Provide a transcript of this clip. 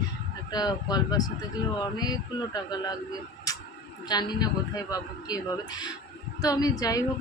একটা কল বসাতে গেলে অনেকগুলো টাকা লাগবে, জানি না কোথায় পাবো কীভাবে। তো আমি যাই হোক।